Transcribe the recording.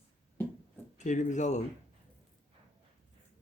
Telimizi alalım.